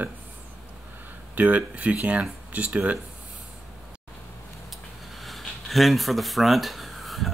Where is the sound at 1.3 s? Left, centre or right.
Right.